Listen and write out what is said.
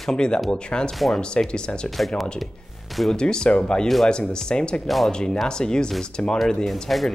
Company that will transform safety sensor technology. We will do so by utilizing the same technology NASA uses to monitor the integrity.